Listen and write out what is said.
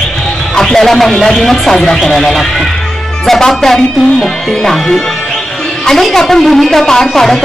आपल्याला महिला दिनच साजरा करायला लागतो. जबाबदारीतून मुक्ती नाही. अनेक आपण भूमिका पार पाडत.